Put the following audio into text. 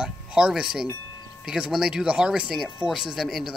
harvesting, because when they do the harvesting, it forces them into the